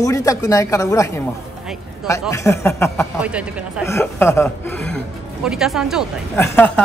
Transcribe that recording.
売りたくないから売らへんわ。はい、どうぞ。置いといてください。織田さん状態。